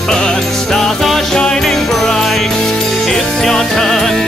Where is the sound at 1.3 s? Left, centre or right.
Centre.